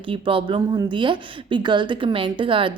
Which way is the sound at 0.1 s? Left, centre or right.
Right.